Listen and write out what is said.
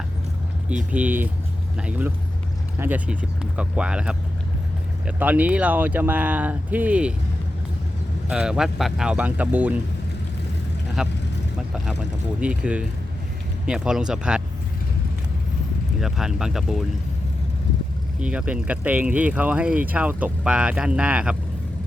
EP ไหนก็ไม่รู้ น่าจะ 40 กว่าๆแล้วครับ เดี๋ยวตอนนี้เราจะมาที่ วัดปากอ่าวบางตะบูน นะครับ วัดปากอ่าวบางตะบูนนี่คือ เนี่ยพอลงสะพาน มีสะพานบางตะบูน นี่ก็เป็นกระเตงที่เขาให้เช่าตกปลาด้านหน้าครับ